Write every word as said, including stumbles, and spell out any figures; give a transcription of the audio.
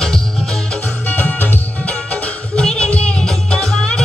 मेरे नैन।